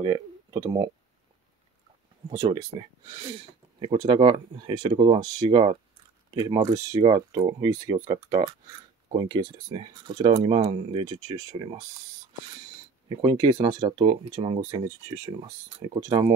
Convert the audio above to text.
で、とても面白いですね。こちらがシルクドワンシガー、マーブルシガーとウイスキーを使ったコインケースですね。こちらは2万で受注しております。コインケースなしだと1万5000円で受注しております。こちらも。